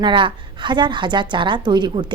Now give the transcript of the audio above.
আপনারা হাজার হাজার চারা তৈরি করতে।